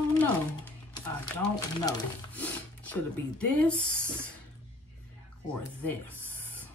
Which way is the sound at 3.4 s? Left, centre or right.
Centre.